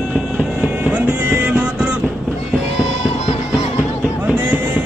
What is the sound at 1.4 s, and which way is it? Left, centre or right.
Music, right.